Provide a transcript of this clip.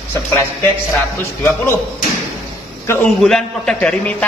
Splashback 120. Keunggulan produk dari Mita